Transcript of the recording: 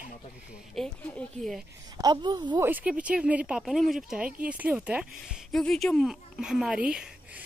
एक ही है। अब वो इसके पीछे मेरे पापा ने मुझे बताया कि इसलिए होता है क्योंकि जो हमारी।